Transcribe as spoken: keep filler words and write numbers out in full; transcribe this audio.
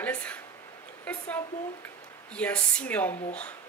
Olha essa, essa boca. E assim, meu amor.